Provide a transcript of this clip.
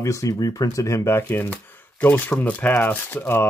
Obviously reprinted him back in Ghost from the Past.